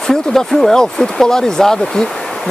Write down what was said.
Filtro da Freewell, filtro polarizado aqui.